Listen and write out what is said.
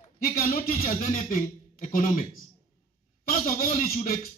He cannot teach us anything economics. First of all, he should